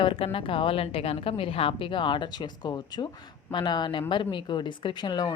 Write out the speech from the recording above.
ఎవరికన్నా కావాలంటే కనుక మీరు హ్యాపీగా ఆర్డర్ చేసుకోవచ్చు. మన నెంబర్ మీకు డిస్క్రిప్షన్లో.